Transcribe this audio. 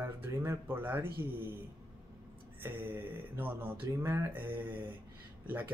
Dreamer, Polaris y no, Dreamer, la que